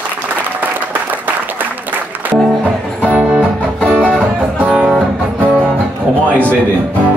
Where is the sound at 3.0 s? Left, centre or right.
Right.